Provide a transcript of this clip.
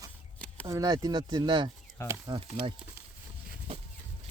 আমি নাই 3 3 না। হ্যাঁ। হ্যাঁ নাই।